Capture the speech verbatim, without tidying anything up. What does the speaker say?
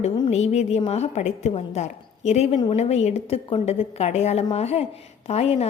நெய்வேத்தியமாக படைத்து வந்தார். இறைவன் உணவை எடுத்துக்கொண்டதுக்கு அடையாளமாக தாயனார்.